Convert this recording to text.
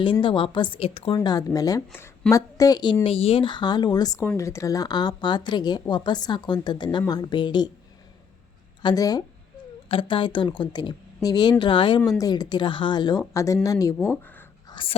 ಅಲ್ಲಿಂದ ವಾಪಸ್ ಎತ್ಕೊಂಡಾದಮೇಲೆ ಮತ್ತೆ ಇನ್ನು ಏನು ಹಾಲು ಉಳಿಸ್ಕೊಂಡಿರ್ತೀರಲ್ಲ ಆ ಪಾತ್ರೆಗೆ ವಾಪಸ್ ಹಾಕುವಂಥದ್ದನ್ನು ಮಾಡಬೇಡಿ. ಅಂದರೆ ಅರ್ಥ ಆಯಿತು ಅಂದ್ಕೊತೀನಿ. ನೀವೇನು ರಾಯರ ಮುಂದೆ ಇಡ್ತೀರ ಹಾಲು, ಅದನ್ನು ನೀವು.